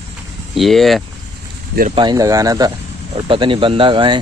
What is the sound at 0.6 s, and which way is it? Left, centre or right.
Speech, centre.